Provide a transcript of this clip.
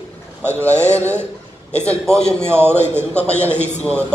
Mario La R, es el pollo mío ahora y te tú estás para allá lejísimo.